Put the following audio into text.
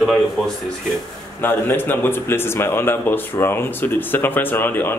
Over your bust is here. Now the next thing I'm going to place is my underbust round. So the circumference around the